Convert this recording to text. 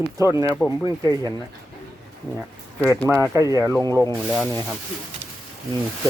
ต้นเนี่ยผมเพิ่งเคยเห็นนะ เนี่ยเกิดมาก็อย่าลงแล้วเนี่ยครับ